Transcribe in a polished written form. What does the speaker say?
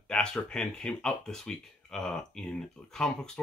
Astropan came out this week in comic book stores.